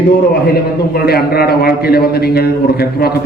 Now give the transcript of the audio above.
ஏதோ ஒரு வகையில் வந்து உங்களுடைய அன்றாட வாழ்க்கையில வந்து நீங்கள் ஒரு கருத்துருவாக்க.